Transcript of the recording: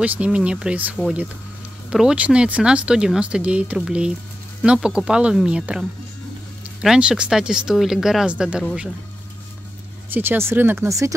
С ними не происходит. Прочные, цена 199 рублей. Но покупала в Метро. Раньше, кстати, стоили гораздо дороже. Сейчас рынок насытился.